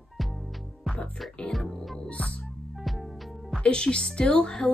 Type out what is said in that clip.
But for animals. Is she still hella